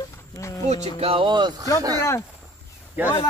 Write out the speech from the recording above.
Puchica vos. Chompiras. Hola.